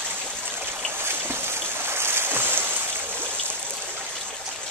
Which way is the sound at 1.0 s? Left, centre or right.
Right.